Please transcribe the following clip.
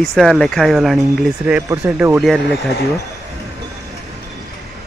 ଓଡ଼ିଶା ଲେଖା ହେଇଗଲାଣି ଇଂଲିଶରେ, ଏପଟ ସାଇଡ଼ରେ ଓଡ଼ିଆରେ ଲେଖାଯିବ।